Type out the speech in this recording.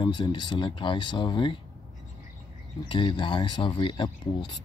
And you select HiSurvey. Okay, the HiSurvey app will